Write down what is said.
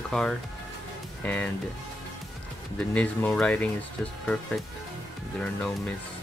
Car, and the Nismo writing is just perfect. There are no